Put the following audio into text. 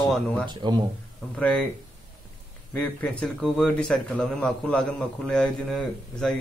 नङा। ओमफ्राय बे पेन्सिलखौबो डिसाइड खालामनो माखौ लागोन माखौ लाया बिदिनो जायो।